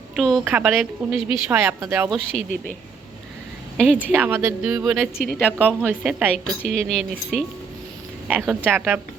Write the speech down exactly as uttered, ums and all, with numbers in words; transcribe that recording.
একটু খাবারে উনিশ বিশ হয়, আপনাদের অবশ্যই দিবে। এই যে আমাদের দুই বোনের চিনিটা কম হয়েছে, তাই একটু চিনি নিয়ে নিছি। এখন চাটা।